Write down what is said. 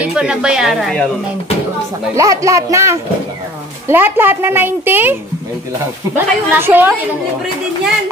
Hindi pa nabayaran. 90. Lahat-lahat na. Lahat-lahat na 90? 90 lang. Sure? Libre din yan.